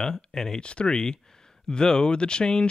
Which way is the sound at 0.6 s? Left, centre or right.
Left.